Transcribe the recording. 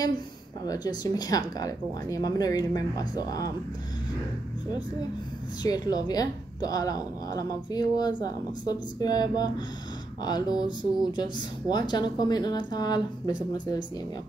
I just can't call everyone name. I'm not really remember. So seriously, straight love, yeah, to all of my viewers, all of my subscribers, all those who just watch and comment on at all. Bless up myself, see me.